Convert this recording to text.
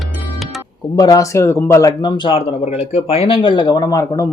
கும்பராசி அல்லது கும்ப லக்னம் சார்ந்த நபர்களுக்கு பயணங்களில் கவனமாக இருக்கணும்.